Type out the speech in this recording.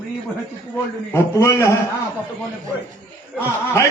తుప్పుగోళ్ళు. ఒప్పుకోలే. పప్పుగోళ్ళు.